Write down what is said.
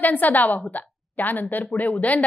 त्यांचा दावा होता. त्यानंतर पुढे उदयन.